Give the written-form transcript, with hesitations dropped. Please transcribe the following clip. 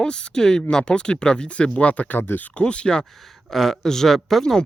Na polskiej prawicy była taka dyskusja, że pewną